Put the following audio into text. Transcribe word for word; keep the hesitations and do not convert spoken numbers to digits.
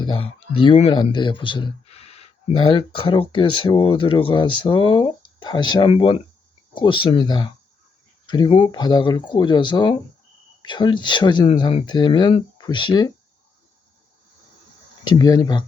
뉘우면 안 돼요, 붓을. 날카롭게 세워 들어가서 다시 한번 꽂습니다. 그리고 바닥을 꽂아서 펼쳐진 상태면 붓이 이렇게 면이 바뀌.